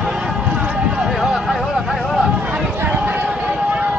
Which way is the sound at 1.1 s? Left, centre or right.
Centre.